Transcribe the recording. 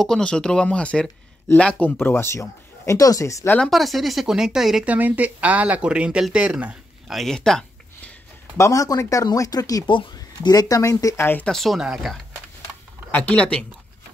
Nosotros vamos a hacer la comprobación. Entonces, la lámpara serie se conecta directamente a la corriente alterna. Ahí está. Vamos a conectar nuestro equipo directamente a esta zona de acá. Aquí la tengo.